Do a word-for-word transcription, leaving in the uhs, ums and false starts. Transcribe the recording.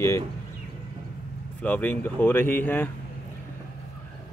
ये फ्लावरिंग हो रही है।